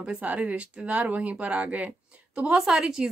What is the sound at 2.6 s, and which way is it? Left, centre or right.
Speech, centre.